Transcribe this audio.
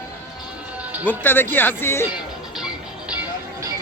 মুখটা দেখি, হাসি।